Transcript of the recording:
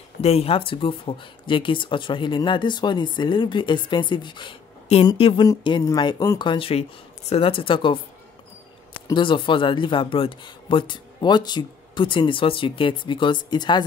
Then you have to go for Jegish Ultra Healing. Now this one is a little bit expensive even in my own country, so not to talk of those of us that live abroad. But what you put in is what you get, because it has